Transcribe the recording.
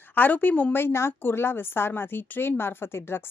આરોપી મુંબઈના કુર્લા વિસ્તારમાંથી ટ્રેન મારફતે ડ્રગ્સ.